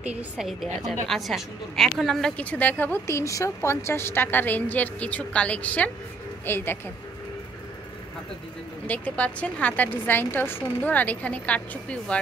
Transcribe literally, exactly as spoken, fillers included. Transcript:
তিরিশ সাইজ দেওয়া যাবে। আচ্ছা, এখন আমরা কিছু দেখাবো তিনশো পঞ্চাশ টাকা রেঞ্জের কিছু কালেকশন। এই দেখেন, দেখতে পাচ্ছেন হাতার ডিজাইনটাও সুন্দর, আর এখানে কারচুপি ওয়ার্ক।